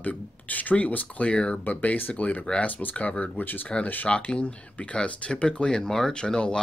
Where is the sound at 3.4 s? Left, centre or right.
Left.